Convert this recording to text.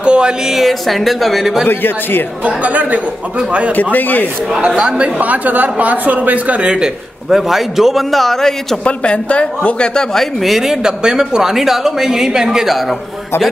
को वाली ये सैंडल्स अवेलेबल ये अच्छी है। तो कलर देखो। अबे भाई कितने की है? अदनान भाई 5500 रुपए इसका रेट है। अबे भाई जो बंदा आ रहा है ये चप्पल पहनता है वो कहता है भाई मेरे डब्बे में पुरानी डालो, मैं यही पहन के जा रहा हूँ।